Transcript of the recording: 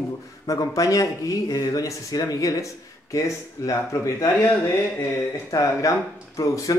Me acompaña aquí doña Cecilia Migueles, que es la propietaria de esta gran producción.